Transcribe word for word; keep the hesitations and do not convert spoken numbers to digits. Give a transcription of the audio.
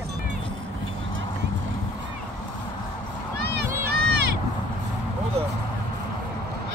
Hold up.